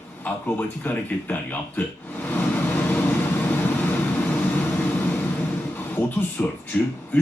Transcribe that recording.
Akrobatik hareketler yaptı. 30 sörfçü.